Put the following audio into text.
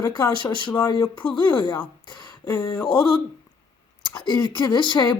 Karşı aşılar yapılıyor ya. Onun ilki de şey.